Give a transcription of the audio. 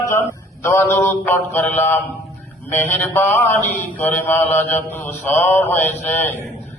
দোয়া দরুদ পাঠ করলাম, মেহেরবানি করে মাওলা যত সব হয়েছে।